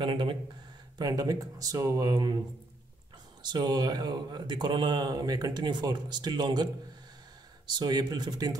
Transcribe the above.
pandemic. So the corona may continue for still longer. So April 15th.